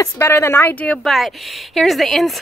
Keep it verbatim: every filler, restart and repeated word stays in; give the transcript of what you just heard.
Better than I do, but here's the inside.